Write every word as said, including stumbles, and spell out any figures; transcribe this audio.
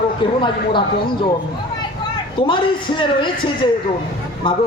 কেহ নাই মোরা কোনজন, তোমারই ছেলে রয়েছে যে জন। মাগো।